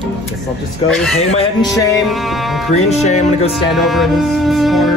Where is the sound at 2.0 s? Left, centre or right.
Centre.